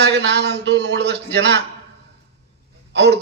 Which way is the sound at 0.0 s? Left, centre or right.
Right.